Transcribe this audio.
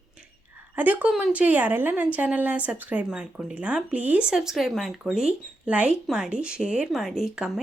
ಅದಕ್ಕೂ ಮುಂಚೆ ಯಾರೆಲ್ಲ ನನ್ನ ಚಾನಲ್ನ ಸಬ್ಸ್ಕ್ರೈಬ್ ಮಾಡ್ಕೊಂಡಿಲ್ಲ, ಪ್ಲೀಸ್ ಸಬ್ಸ್ಕ್ರೈಬ್ ಮಾಡ್ಕೊಳ್ಳಿ, ಲೈಕ್ ಮಾಡಿ, ಶೇರ್ ಮಾಡಿ, ಕಮೆಂಟ್.